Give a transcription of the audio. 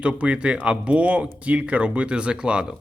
Топити, або кілька робити закладок.